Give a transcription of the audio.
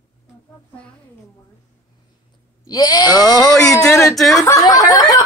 Yeah! Oh, you did it, dude! Did it hurt?